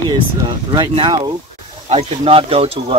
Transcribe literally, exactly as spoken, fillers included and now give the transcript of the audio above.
Is uh, right now I could not go to work.